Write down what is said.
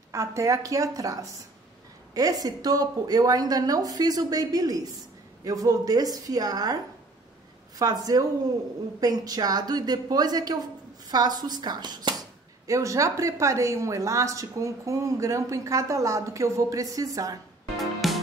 Até aqui atrás. Esse topo eu ainda não fiz o babyliss. Eu vou desfiar, fazer o penteado e depois é que eu faço os cachos. Eu já preparei um elástico com um grampo em cada lado que eu vou precisar.